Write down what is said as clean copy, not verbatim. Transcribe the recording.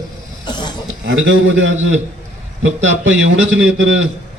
आडगावमध्ये आज फक्त आप्पा एवढंच नाही तर.